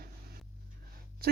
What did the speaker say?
Це